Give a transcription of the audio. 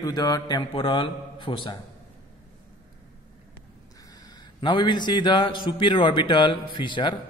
To the temporal fossa. Now we will see the superior orbital fissure.